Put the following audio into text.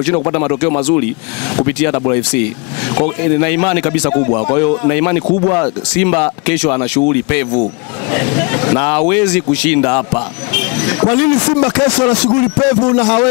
Kushindwa kupata matokeo mazuri kupitia Tabora FC. Kwa na imani kabisa kubwa. Kwa hiyo na imani kubwa Simba kesho ana shughuli pevu na hawezi kushinda hapa. Kwa nini Simba kesho ana shughuli pevu na hawezi?